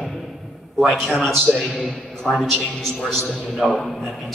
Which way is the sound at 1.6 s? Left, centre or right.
Left.